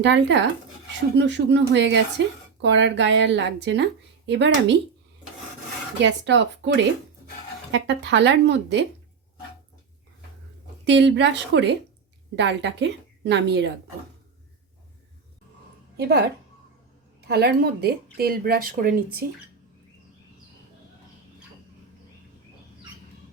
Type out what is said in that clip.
ডালটা শুকনো শুকনো হয়ে গেছে, কড়ার গায়ে আর লাগছে না। এবার আমি গ্যাসটা অফ করে একটা থালার মধ্যে তেল ব্রাশ করে ডালটাকে নামিয়ে রাখব। এবার থালার মধ্যে তেল ব্রাশ করে নিচ্ছি।